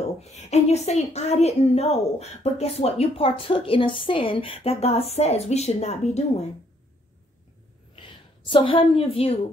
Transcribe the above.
And you're saying, I didn't know. But guess what? You partook in a sin that God says we should not be doing. So how many of you